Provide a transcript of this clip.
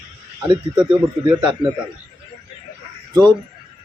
आणि तिथं तो मृतदेह टाकण्यात आला. जो.